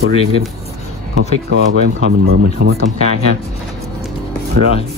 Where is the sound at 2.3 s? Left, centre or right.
Right.